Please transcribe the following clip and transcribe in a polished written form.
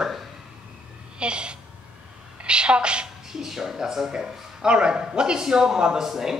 It's short. He's short, that's okay. All right. What is your mother's name?